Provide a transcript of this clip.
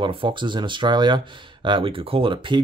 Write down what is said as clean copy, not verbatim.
Lot of foxes in Australia. We could call it a pig.